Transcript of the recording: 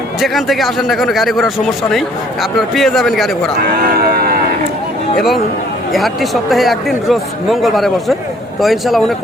যেখান থেকে আসেন না কেন গাড়ি ঘোড়ার সমস্যা নেই, আপনারা পেয়ে যাবেন গাড়ি ঘোড়া। এবং এই হাটটি সপ্তাহে একদিন রোজ মঙ্গলবারে বসে। তো ইনশাল্লাহ অনেক।